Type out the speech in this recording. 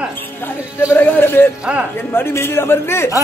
நான் இட்ட பிரகாரமே என் மடி மீதில் அமர்ந்து.